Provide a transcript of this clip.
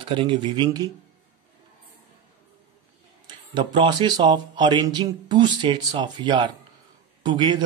करेंगे वीविंग की। The process of arranging two sets of yarn together.